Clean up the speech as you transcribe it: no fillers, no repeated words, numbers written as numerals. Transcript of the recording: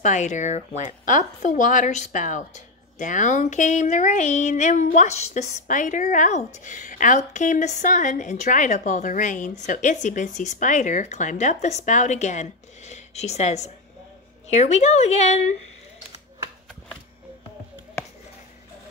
Spider went up the water spout. Down came the rain and washed the spider out. Out came the sun and dried up all the rain. So Itsy Bitsy Spider climbed up the spout again. She says, "Here we go again."